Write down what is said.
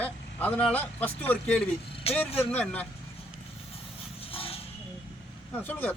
அதனால ஃபர்ஸ்ட் ஒரு கேள்வி, பேரிடர்னா என்ன? சொல்லுங்க.